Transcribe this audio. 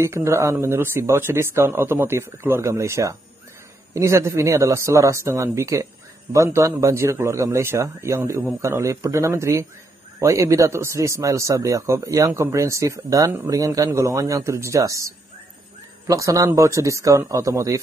Kenderaan menerusi baucar diskaun otomotif Keluarga Malaysia. Inisiatif ini adalah selaras dengan BK Bantuan Banjir Keluarga Malaysia yang diumumkan oleh Perdana Menteri YAB Datuk Seri Ismail Sabri Yaakob yang komprehensif dan meringankan golongan yang terjejas. Pelaksanaan baucar diskaun otomotif.